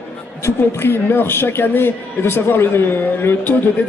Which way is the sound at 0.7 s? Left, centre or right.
Left.